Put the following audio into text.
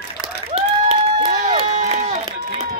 The names on the team.